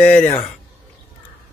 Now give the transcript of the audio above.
Sibéria.